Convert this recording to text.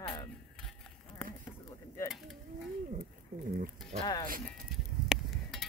All right, this is looking good.